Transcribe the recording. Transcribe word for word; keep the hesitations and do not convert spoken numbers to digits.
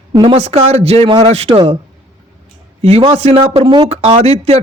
नमस्कार, जय महाराष्ट्र. युवा सेना प्रमुख आदित्य.